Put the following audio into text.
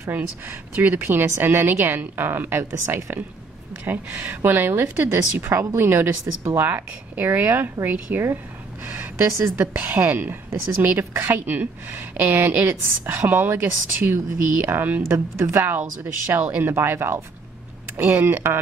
Through the penis, and then again out the siphon. Okay. When I lifted this, you probably noticed this black area right here. This is the pen. This is made of chitin, and it's homologous to the valves or the shell in the bivalve. In